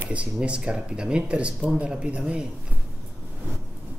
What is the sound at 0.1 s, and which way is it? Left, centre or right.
Speech, centre.